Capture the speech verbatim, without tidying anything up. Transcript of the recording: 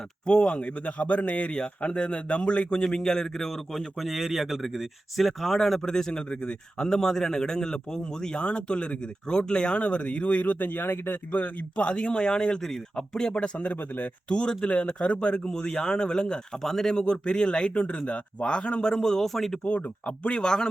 போவாங்க. இப்ப இந்த ஹபரண ஏரியா, அந்த அந்த தம்புள்ளை கொஞ்சம் இங்கால இருக்கிற ஒரு கொஞ்சம் கொஞ்சம் ஏரியாக்கள் இருக்குது, சில காடான பிரதேசங்கள் இருக்குது. அந்த மாதிரியான இடங்கள்ல போகும்போது யானை தொல்லை இருக்குது. ரோட்ல யானை வருது, இருபது இருபத்தஞ்சு யானை கிட்ட இப்ப இப்ப அதிகமா யானைகள் தெரியுது. அப்படியாப்பட்ட சந்தர்ப்பத்துல தூரத்துல அந்த கருப்பா இருக்கும்போது யானை விளங்காது. அப்ப அந்த டைமுக்கு ஒரு பெரிய லைட் ஒன்று இருந்தா வாகனம் வரும்போது ஆஃப் பண்ணிட்டு போகட்டும். அப்படி வாகனம்.